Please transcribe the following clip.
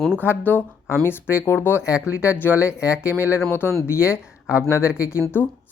অনুখাদ্য আমি স্প্রে করব 1 লিটার জলে 1 ml এর মতন দিয়ে আপনাদেরকে কিন্তু।